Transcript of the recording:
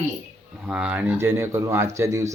हां, आणि जेणेकरून आजच्या दिवसात.